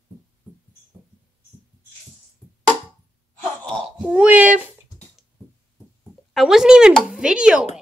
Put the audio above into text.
Whiff. I wasn't even videoing.